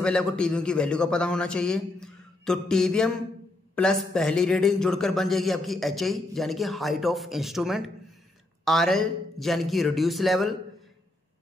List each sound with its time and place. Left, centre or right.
0.0 s a man's voice: centre